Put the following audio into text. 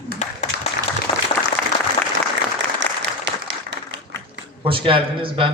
Hoş geldiniz. Ben